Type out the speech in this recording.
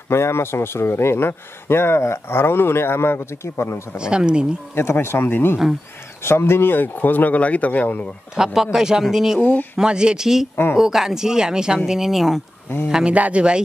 म यहाँ आमासँग सुरु गरेँ होइन। यहाँ हराउनु हुने आमाको चाहिँ के पर्नुहुन्छ तपाईँ? सम्धिनी। ए, तपाईँ सम्धिनी? सम्धिनी खोज्नको लागि तपाईँ आउनुभयो। थपक्कै सम्धिनी ऊ, म जेठी, ऊ कान्छी, हामी सम्धिनी नै हौँ, हामी दाजुभाइ।